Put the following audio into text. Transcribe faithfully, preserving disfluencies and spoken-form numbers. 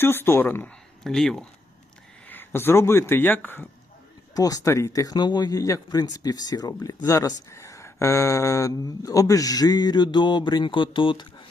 Цю сторону, ліву, зробити як по старій технології, як в принципі всі роблять. Зараз е- обезжирю добренько тут.